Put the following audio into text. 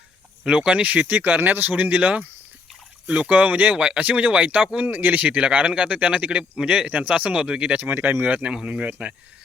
लोकांनी शेती करण्याचं सोडून दिलं. लोक म्हणजे अशी म्हणजे वैतागून गेले शेतीला. कारण का तर त्यांना तिकडे म्हणजे त्यांचं असं मत होतं की त्याच्यामध्ये काही मिळत नाही म्हणून मिळत नाही.